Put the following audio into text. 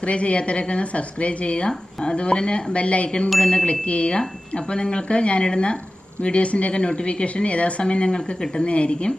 Subscribe ചെയ്യാത്തവരൊക്കെ ഒന്ന് subscribe ചെയ്യുക. അതുപോലെ തന്നെ ബെൽ ഐക്കൺ കൂടെ ഒന്ന് ക്ലിക്ക് ചെയ്യുക. അപ്പോൾ നിങ്ങൾക്ക് ഞാനിടുന്ന വീഡിയോസിന്റെയൊക്കെ നോട്ടിഫിക്കേഷൻ യഥാസമയം നിങ്ങൾക്ക് കിട്ടുന്നതായിരിക്കും.